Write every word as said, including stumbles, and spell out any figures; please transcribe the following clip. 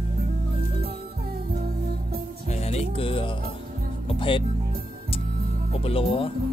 ហើយអានេះគឺប្រភេទឧបលោ។